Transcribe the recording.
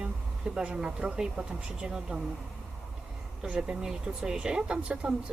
Chyba że na trochę i potem przyjdzie do domu. To żeby mieli tu co jeść. A ja tam co tam.